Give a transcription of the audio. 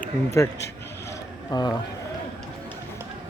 In fact,